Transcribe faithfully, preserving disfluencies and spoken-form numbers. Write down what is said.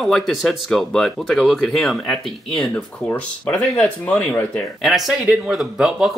Don't like this head sculpt, but we'll take a look at him at the end, of course. But I think that's money right there. And I say he didn't wear the belt buckle.